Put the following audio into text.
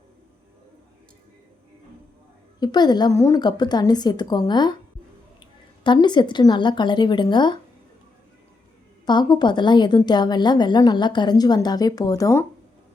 இப்போ இதில் 3 கப்பு தண்ணி சேர்த்துக்கோங்க. தண்ணி சேர்த்துட்டு நல்லா கலரி விடுங்க. பாகுபதெல்லாம் எதுவும் தேவையில்லை, வெல்லம் நல்லா கரைஞ்சி வந்தாவே போதும்.